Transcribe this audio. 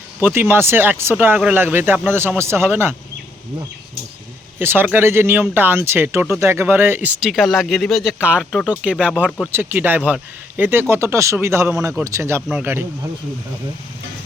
প্রতি মাসে 100 টাকা করে লাগবে, এতে আপনাদের সমস্যা হবে না? না, সমস্যা নেই। এ সরকারি যে নিয়মটা আনছে, টোটোতে একেবারে স্টিকার লাগিয়ে দিবে যে কার টোটো কে ব্যবহার করছে, কি ড্রাইভার, এতে কতটা সুবিধা হবে মনে করছেন যে আপনার গাড়ি? ভালো সুবিধা হবে।